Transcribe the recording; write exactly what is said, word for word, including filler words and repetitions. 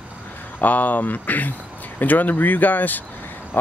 Um, enjoying the review, guys.